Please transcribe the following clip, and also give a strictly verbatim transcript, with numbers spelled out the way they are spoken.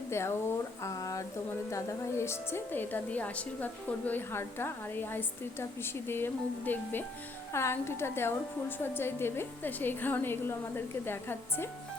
দেওর আর তোমাদের দাদাভাই এসছে, তো এটা দিয়ে আশীর্বাদ করবে ওই হারটা, আর এই আইসটা পিসি দিয়ে মুখ দেখবে, আর আংটিটা দেওর ফুলশয্যায় দেবে। তা সেই কারণে এগুলো আমাদেরকে দেখাচ্ছে।